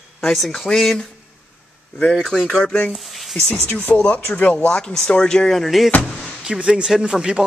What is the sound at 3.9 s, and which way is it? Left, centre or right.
Speech, left.